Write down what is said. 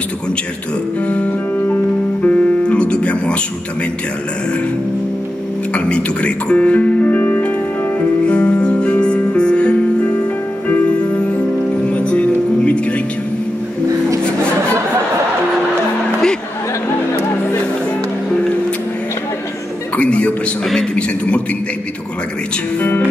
Questo concerto lo dobbiamo assolutamente al mito greco. Au mythe grec. Quindi io personalmente mi sento molto in debito con la Grecia.